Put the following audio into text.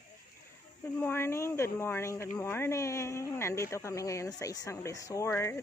Good morning, good morning, good morning. Nandito kami ngayon sa isang resort.